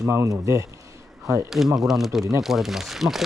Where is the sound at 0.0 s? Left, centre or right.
Right.